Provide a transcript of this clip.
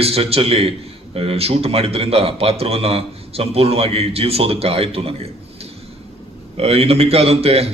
ಸ್ಟ್ರೆಚ್ಚಲ್ಲಿ shoot ಮಾಡಿದ್ರಿಂದ ಪಾತ್ರವನ್ನು ಸಂಪೂರ್ಣವಾಗಿ ಜೀವಿಸೋದಕ್ಕೆ ಆಯಿತು ನನಗೆ. ಇನ್ನು ಮಿಕ್ಕಾದಂತೆ.